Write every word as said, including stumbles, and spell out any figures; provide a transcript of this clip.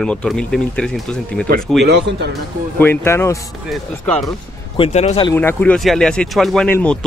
El motor mil de mil trescientos centímetros cúbicos. Bueno, Yo le voy a contar una cosa. Cuéntanos de estos carros. Cuéntanos alguna curiosidad. ¿Le has hecho algo en el motor?